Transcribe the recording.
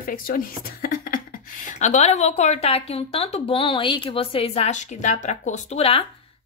Perfeccionista. Agora eu vou cortar aqui um tanto bom aí que vocês acham que dá pra costurar.